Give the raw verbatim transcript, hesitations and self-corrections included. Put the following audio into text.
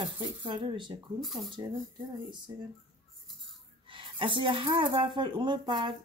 Fri for det, hvis jeg kunne komme til det. Det er da helt sikkert. Altså, jeg har i hvert fald umiddelbart.